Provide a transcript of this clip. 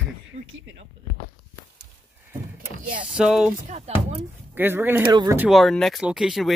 We're keeping up with it. Okay, yeah. So, just caught that one. Guys, we're gonna head over to our next location.